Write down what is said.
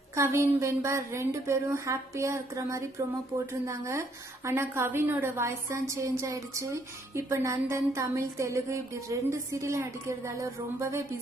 கவின் வெண்பா ரெண்டு பேரும் ஹாப்பியா இருக்கிற மாதிரி ப்ரோமோ போட்டிருந்தாங்க. ஆனா கவினோட வாய்ஸ் தான் சேஞ்ச் ஆயிடுச்சு. இப்ப நந்தன் தமிழ், தெலுங்கு இப்படி ரெண்டு சீரியல் நடிக்கிறதால ரொம்பவே.